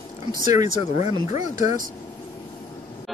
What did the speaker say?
I'm serious as a random drug test.